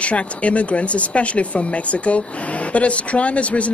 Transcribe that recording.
Attract immigrants, especially from Mexico. But as crime has risen